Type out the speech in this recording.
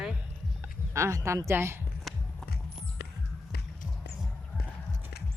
อ่ะ ตามใจ